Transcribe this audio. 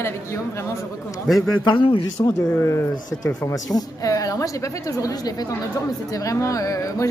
Avec Guillaume, vraiment, je recommande. Mais parle-nous justement de cette formation. Alors moi, je ne l'ai pas faite aujourd'hui, je l'ai faite un autre jour, mais c'était vraiment... Moi,